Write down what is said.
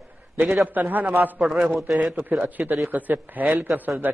लेकिन जब तन्हा नमाज पढ़ रहे होते हैं तो फिर अच्छी तरीके से फैल कर सजदा।